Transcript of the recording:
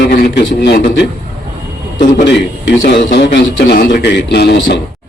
సుఖంగా ఉంటుంది. తదుపరి ఈ సభావకాశం ఇచ్చిన అందరికీ నా నమస్కారం.